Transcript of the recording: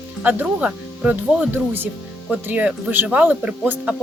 А друга про двох друзів, котрі виживали при.